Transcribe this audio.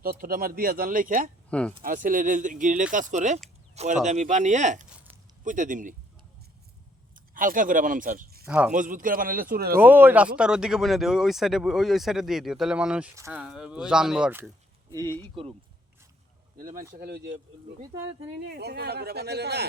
তথ্যটা আমার দিয়া জান লেখা। আমার ছেলে রেল গিরিলে কাজ করে, ওরে আমি বানিয়ে পুঁতে দিমনি। হালকা করে বানাম স্যার। মজবুত করে বানাইলে চোরেরা ওই রাস্তার ওদিকে বনে দিও, ওই সাইডে, ওই সাইডে দিয়ে দিও, তাহলে মানুষ হ্যাঁ, জানবো আর কি। ই করুম, এলে মানুষ খালি ওই যে ভিতরে থেকে নিয়ে গেছে। টনটনা করে বানাইলে না।